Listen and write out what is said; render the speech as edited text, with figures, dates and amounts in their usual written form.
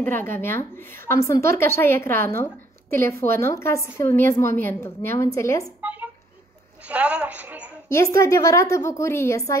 Draga mea, am să întorc așa ecranul, telefonul, ca să filmez momentul. Ne-am înțeles? Da. Este o adevărată bucurie să ai.